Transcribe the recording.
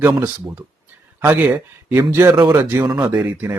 ಗಮನಿಸಬಹುದು. ಹಾಗೆ MGR ರವರ ಜೀವನನೂ ಅದೇ ರೀತಿನೇ.